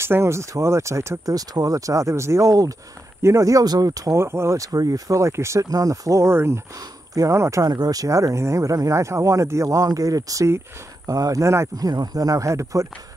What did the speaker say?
Next thing was the toilets. I took those toilets out. There was the old, you know, the old toilets where you feel like you're sitting on the floor and, you know, I'm not trying to gross you out or anything, but I mean, I wanted the elongated seat. And then I had to put